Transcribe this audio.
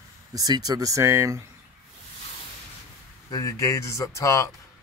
The seats are the same. There are your gauges up top.